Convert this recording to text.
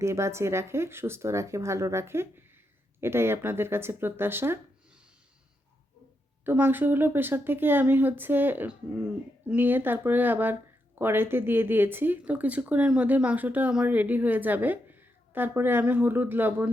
দিয়ে বাঁচিয়ে রাখে, সুস্থ রাখে, ভালো রাখে, এটাই আপনাদের কাছে প্রত্যাশা। তো মাংসগুলো প্রেশার থেকে আমি হচ্ছে নিয়ে তারপরে আবার কড়াইতে দিয়ে দিয়েছি। তো কিছুক্ষণের মধ্যে মাংসটা আমার রেডি হয়ে যাবে। তারপরে আমি হলুদ লবণ।